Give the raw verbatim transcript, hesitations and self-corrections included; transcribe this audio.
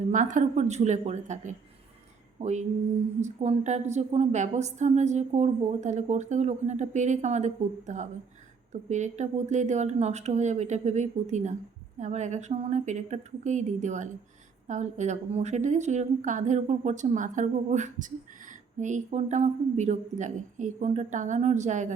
মাথার উপর ঝুলে পড়ে থাকে। ওই কোনটার যে কোনো ব্যবস্থা আমরা যে করব, তাহলে করতে গেলে ওখানে একটা পেরেক আমাদের পুঁততে হবে। তো পেরেকটা পুঁতলেই দেওয়ালটা নষ্ট হয়ে যাবে, এটা ভেবেই পুঁতি না। আবার এক এক সময় মনে হয় পেরেকটা ঠুকেই দিই দেওয়ালে। তাহলে এই দেখো মশারিটা দেখছো এরকম কাঁধের উপর পড়ছে, মাথার উপর পড়ছে। এই কোণটা আমার খুব বিরক্তি লাগে, এই কোণটা টাঙানোর জায়গা।